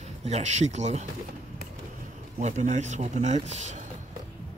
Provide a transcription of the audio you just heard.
They got Shiklah, Weapon X, Weapon X.